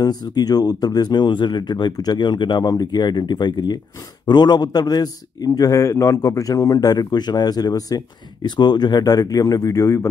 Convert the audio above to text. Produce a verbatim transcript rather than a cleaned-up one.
की जो उत्तर प्रदेश में उनसे रिलेटेड भाई पूछा गया, उनके नाम हम लिखिए, आइडेंटिफाई करिए। रोल ऑफ उत्तर प्रदेश इन जो है non cooperation movement, direct question आया सिलेबस से, इसको जो है डायरेक्टली हमने वीडियो भी।